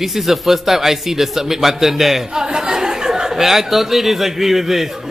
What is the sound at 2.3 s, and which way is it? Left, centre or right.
Speech, right.